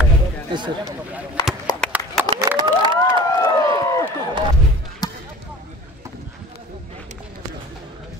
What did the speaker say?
Yes sir.